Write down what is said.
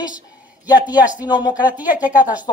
Γιατί η αστυνομοκρατία και καταστολή.